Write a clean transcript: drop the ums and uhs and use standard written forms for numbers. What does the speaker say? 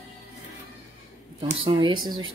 Então, são esses os